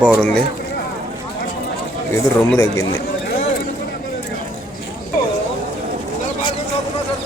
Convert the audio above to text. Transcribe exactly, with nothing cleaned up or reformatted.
Power ఉంది. ఇది రొమ్ము తగ్గింది.